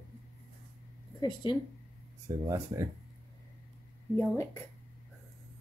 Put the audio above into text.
Christian. Say the last name. Yelich.